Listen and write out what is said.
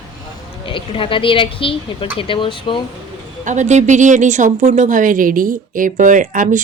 একটু ঢাকা দিয়ে রাখি, এরপর খেতে বসবো। আমাদের বিরিয়ানি সম্পূর্ণভাবে রেডি। এরপর আমি।